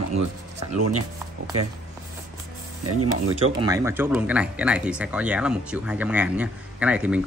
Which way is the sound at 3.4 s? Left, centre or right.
Centre.